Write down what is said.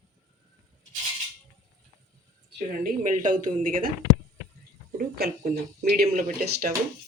చూడండి, మెల్ట్ అవుతుంది కదా. ఇప్పుడు కలుపుకుందాం. మీడియంలో పెట్టే స్టవ్.